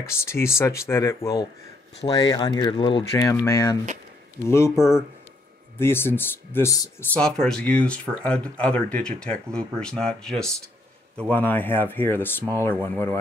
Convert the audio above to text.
XT such that it will play on your little JamMan looper. This software is used for other Digitech loopers, not just the one I have here, the smaller one. What do